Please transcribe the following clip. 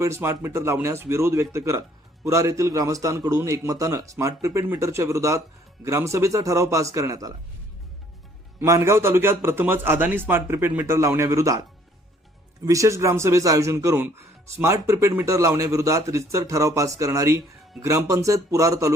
Smart meter लावण्यास विरोध व्यक्त करत पुरार येथील ग्रामस्थांकडून एकमतानं स्मार्ट प्रीपेड मीटरच्या विरोधात ग्रामसभेचा ठराव पास करण्यात आला. माणगाव तालुक्यात प्रथमच अदानी smart prepaid metre लावण्याविरोधात विशेष ग्रामसभेचं आयोजन करून smart prepaid meter लावण्याविरोधात रितसर ठराव पास करणारी ग्रामपंचायत पुरार.